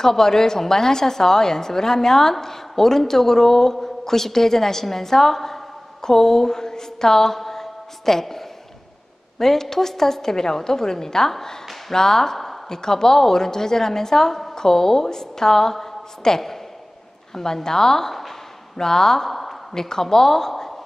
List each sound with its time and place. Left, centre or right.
0.0 s a woman's voice: centre
6.0 s mantra: centre
9.4 s a woman's voice: centre
19.2 s a sound: centre
19.7 s a woman's voice: centre